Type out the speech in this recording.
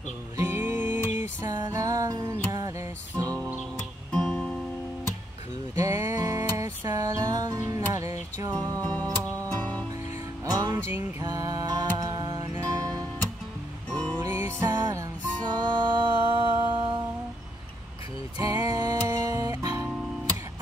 우리 사랑은 아래서 그대 사랑 나래죠. 언젠가는 우리 사랑 속 그대.